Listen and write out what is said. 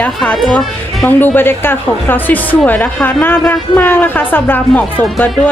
นะคะตัวลองดูบรรยากาศของเราสวยๆนะคะน่ารักมากนะคะสำหรับเหมาะสมกันด้วย